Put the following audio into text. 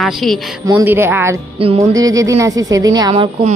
আসি মন্দিরে। আর মন্দিরে যেদিন আসি সেদিনই আমার খুব